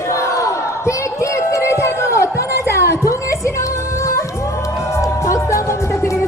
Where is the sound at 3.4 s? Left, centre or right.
Left.